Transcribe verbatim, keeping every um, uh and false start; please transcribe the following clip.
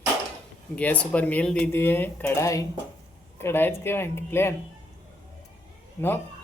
Gas ઉપર મેલ દીધી હે કઢાઈ. કઢાઈ જ કહેવાય કે પ્લેન નો.